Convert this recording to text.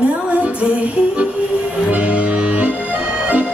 Melody.